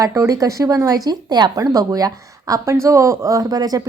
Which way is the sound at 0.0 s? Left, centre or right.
Right.